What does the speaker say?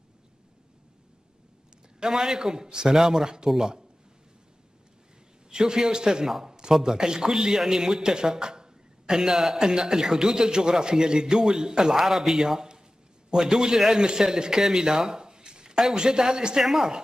السلام عليكم. السلام ورحمة الله. شوف يا أستاذنا، تفضل. الكل يعني متفق أن الحدود الجغرافية للدول العربية ودول العالم الثالث كاملة أوجدها الاستعمار.